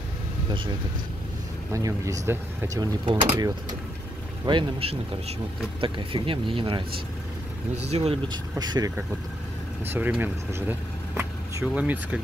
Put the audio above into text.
Даже этот на нем есть, да? Хотя он не полный привод. Военная машина, короче. Вот такая фигня мне не нравится. Но сделали бы чуть пошире, как вот на современных уже, да? Чего ломиться, как